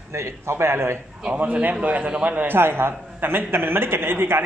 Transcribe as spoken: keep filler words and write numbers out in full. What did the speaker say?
ในซอฟต์แวร์เลย อ๋อ มัน snap โดยอัตโนมัติเลย ใช่ครับ แต่ไม่แต่มันไม่ได้เก็บใน SD card.